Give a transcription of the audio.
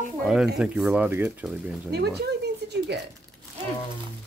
I didn't think you were allowed to get chili beans anymore. What chili beans did you get?